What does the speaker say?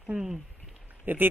Ti.